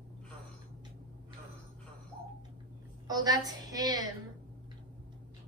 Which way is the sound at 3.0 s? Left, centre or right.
Centre.